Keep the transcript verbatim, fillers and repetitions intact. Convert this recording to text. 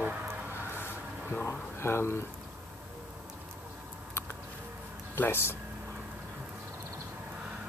No, um, less.